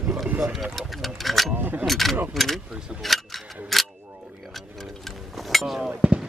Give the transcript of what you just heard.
Pretty simple.